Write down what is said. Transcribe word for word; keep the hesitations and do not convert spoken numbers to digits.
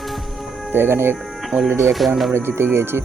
তো এখানে অলরেডি এক রাউন্ড আমরা জিতে গিয়েছি।